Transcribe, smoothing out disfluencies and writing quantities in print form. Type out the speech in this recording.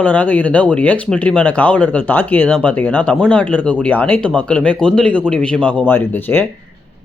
இருந்த ஒரு X military மேன காவலர்கள் தாக்கியது தான் பார்த்தீங்கன்னா தமிழ்நாட்டில் இருக்கக்கூடிய அனைத்து மக்களுமே கொந்தளிக்கக்கூடிய விஷயமாக மாறி இருந்துச்சு.